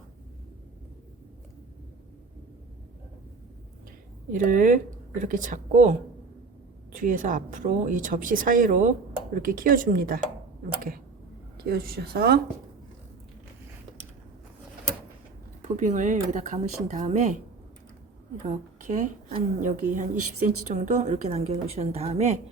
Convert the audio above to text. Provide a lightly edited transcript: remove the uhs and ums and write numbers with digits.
이를 이렇게 잡고 뒤에서 앞으로 이 접시 사이로 이렇게 끼워줍니다. 이렇게 끼워주셔서 보빙을 여기다 감으신 다음에 이렇게 한 여기 한 20cm 정도 이렇게 남겨 놓으신 다음에.